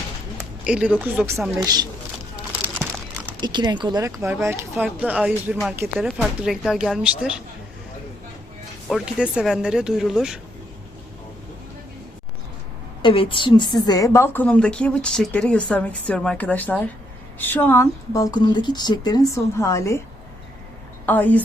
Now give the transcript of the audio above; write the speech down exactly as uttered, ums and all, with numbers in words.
elli dokuz doksan beş. İki renk olarak var. Belki farklı A yüz bir marketlere farklı renkler gelmiştir. Orkide sevenlere duyurulur. Evet, şimdi size balkonumdaki bu çiçekleri göstermek istiyorum arkadaşlar. Şu an balkonumdaki çiçeklerin son hali. A yüz